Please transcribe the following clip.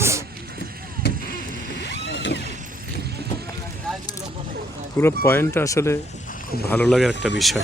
পুরো পয়েন্টটা আসলে খুব ভালো লাগার একটা বিষয়।